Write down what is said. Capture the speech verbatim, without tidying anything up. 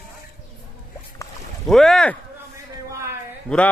Weh. Gurame.